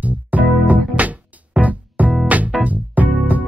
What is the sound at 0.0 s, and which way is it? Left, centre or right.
Music, right.